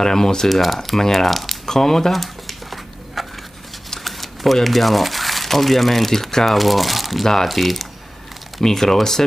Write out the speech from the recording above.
Musica in maniera comoda. Poi abbiamo ovviamente il cavo dati micro USB.